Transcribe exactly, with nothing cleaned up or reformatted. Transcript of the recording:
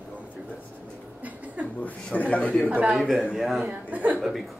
Going through this to make a movie. Something you didn't believe in, yeah. Yeah. Yeah, that'd be cool.